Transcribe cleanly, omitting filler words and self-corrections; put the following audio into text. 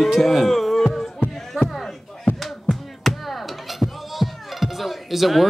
Can. Is it working?